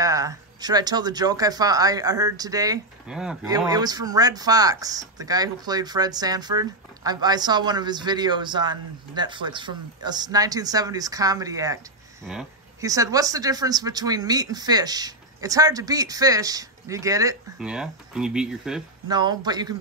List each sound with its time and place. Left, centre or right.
0.0 s speech: centre
19.0 s speech: centre